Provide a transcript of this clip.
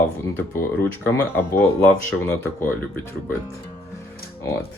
Ну, типу, ручками, або love ще вона тако любить робити. От.